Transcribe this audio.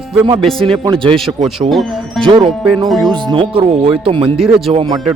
રોપવેમાં બેસીને પણ જઈ શકો છો. જો રોપવેનો યુઝ ન કરવો હોય તો મંદિરે જવા માટે.